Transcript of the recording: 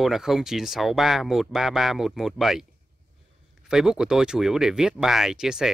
Là 0963133117. Facebook của tôi chủ yếu để viết bài, chia sẻ.